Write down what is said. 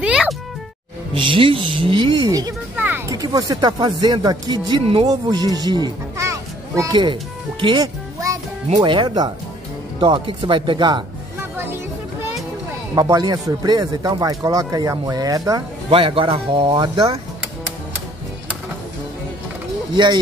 Viu? Gigi! Diga, papai. O que você tá fazendo aqui de novo, Gigi? Papai. O quê? O quê? Moeda. Moeda? Tó, o que você vai pegar? Uma bolinha surpresa, ué. Uma bolinha surpresa? Então vai, coloca aí a moeda. Vai, agora roda. E aí?